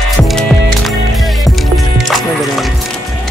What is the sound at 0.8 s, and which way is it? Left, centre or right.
Music, centre.